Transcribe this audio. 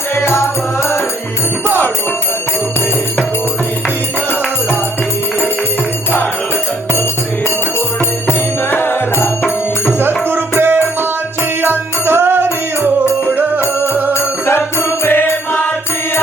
आवडी. वाढो सद्गुरु प्रेम गोडी दिन राती. वाढो सद्गुरु प्रेम गोडी दिन राती. सद्गुरु प्रेमाची अंतरी ओढ. सद्गुरु प्रेमाची.